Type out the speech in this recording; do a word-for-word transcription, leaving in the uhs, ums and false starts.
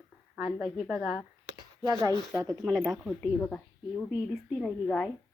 आणि हे बघा, या गाईचं आता तुम्हाला दाखवते. बघा, ही उभी दिसती ना ही गाय.